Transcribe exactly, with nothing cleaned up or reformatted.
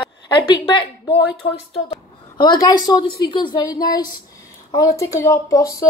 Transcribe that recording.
At Big Bad Boy Toy Store. Alright guys, so this figure is very nice. I wanna take a your poster.